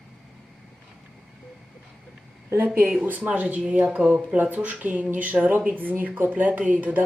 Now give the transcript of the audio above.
Lepiej usmażyć je jako placuszki, niż robić z nich kotlety i dodawać.